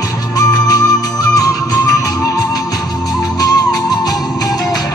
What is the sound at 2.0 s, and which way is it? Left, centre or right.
Music, left.